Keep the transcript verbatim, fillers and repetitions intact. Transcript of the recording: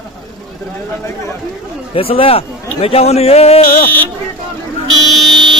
फैसल भैया मैं क्या वनु?